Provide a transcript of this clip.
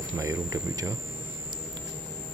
My room temperature.